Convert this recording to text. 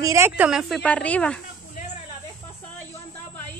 Directo me fui para arriba. Una culebra la vez pasada yo andaba ahí.